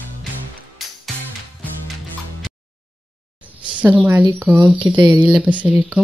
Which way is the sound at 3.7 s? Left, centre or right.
Right.